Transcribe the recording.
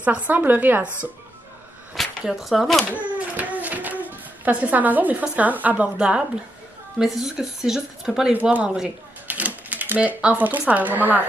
Ça ressemblerait à ça. Je trouve ça vraiment beau. Parce que sur Amazon, des fois, c'est quand même abordable. Mais c'est juste que tu peux pas les voir en vrai. Mais en photo, ça a vraiment l'air.